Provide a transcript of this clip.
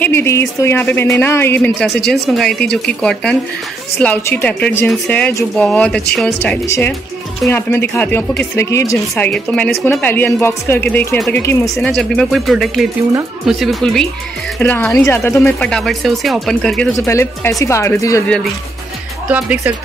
हे beauties, तो यहाँ पे मैंने ना ये मिंत्रा से जीन्स मंगाई थी जो कि कॉटन स्लाउची टेपरेड जीन्स है, जो बहुत अच्छी और स्टाइलिश है। तो यहाँ पे मैं दिखाती हूँ आपको किस तरह की ये जीन्स आई है। तो मैंने इसको ना पहले अनबॉक्स करके देख लिया था, क्योंकि मुझसे ना जब भी मैं कोई प्रोडक्ट लेती हूँ ना, मुझसे बिल्कुल भी रहा नहीं जाता, तो मैं फटाफट से उसे ओपन करके सबसे पहले ऐसी फाड़ देती हूँ जल्दी जल्दी। तो आप देख सकते